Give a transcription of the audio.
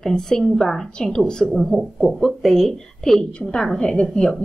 Cánh sinh và tranh thủ sự ủng hộ của quốc tế thì chúng ta có thể được hiểu.